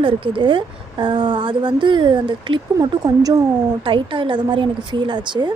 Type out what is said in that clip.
இருக்குது. அது வந்து அந்த கிளிப்பு மட்டும் கொஞ்சம் டைட்டாக இல்லாத மாதிரி எனக்கு ஃபீல் ஆச்சு.